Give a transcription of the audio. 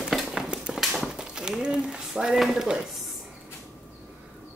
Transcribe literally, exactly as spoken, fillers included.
And slide it into place.